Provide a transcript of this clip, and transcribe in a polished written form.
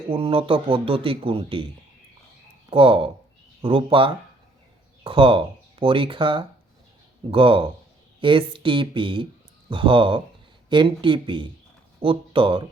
উন্নত পদ্ধতি কোনটি? ক রূপা, খ পরিখা, গ এসটিপি, ঘ এনটিপি। উত্তর।